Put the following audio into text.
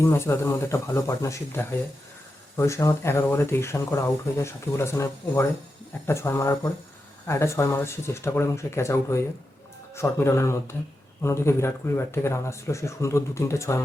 এই ম্যাচে তাদের মধ্যে একটা ভালো পার্টনারশিপ দেখা যায়। রোহিত শর্মা 11 বলে 23 রান করে আউট হয়ে যায় সাকিবুল হাসানের ওভারে একটা ছয় মারার পরে। আর একটা ছয় মারার সে চেষ্টা করে এবং সে ক্যাচ আউট হয়ে যায় শর্ট মিডলের মধ্যে। অন্যদিকে বিরাট কোহলির ব্যাট থেকে রান আসছিলো, সে সুন্দর দু তিনটে ছয়।